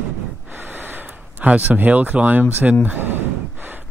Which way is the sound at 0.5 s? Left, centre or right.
Right.